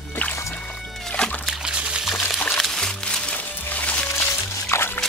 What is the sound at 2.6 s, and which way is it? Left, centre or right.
Music, centre.